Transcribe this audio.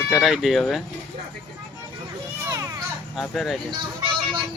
પહેરાઈ દે હવે. હા, પહેરાઈ દે.